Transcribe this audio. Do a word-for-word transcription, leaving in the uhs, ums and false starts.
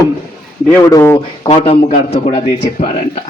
దేవుడు కోటమ్మ గారితో కూడా అదే చెప్పాడంట.